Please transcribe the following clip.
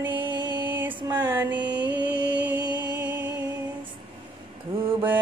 Manis, manis. Ku.